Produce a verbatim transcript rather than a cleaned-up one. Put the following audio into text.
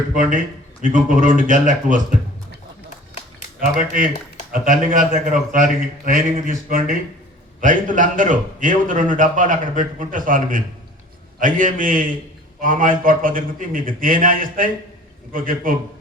పెట్టుకోండి, మీకు ఇంకొక రెండు గెలలు ఎక్కువ వస్తాయి. కాబట్టి ఆ తల్లిగారి దగ్గర ఒకసారి ట్రైనింగ్ తీసుకోండి. రైతులందరూ ఏముంది, రెండు డబ్బాలు అక్కడ పెట్టుకుంటే చాలు. మీరు అయ్యే మీ పామాయిల్ తోటలో తిరిగితే మీకు తేనె ఇస్తాయి, ఇంకొక ఎక్కువ.